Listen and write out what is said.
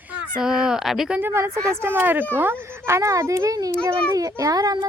So அப்படி கொஞ்சம் மனசு கஷ்டமாக இருக்கும். ஆனால் அதுவே நீங்கள் வந்து யாராக இருந்தாலும்.